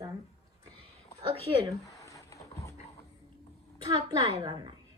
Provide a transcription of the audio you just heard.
Okuyorum. Tatlı hayvanlar.